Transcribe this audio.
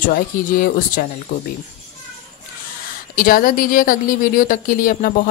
Enjoy कीजिए उस channel को भी। इजाज़त दीजिए एक अगली वीडियो तक के लिए। अपना बहुत।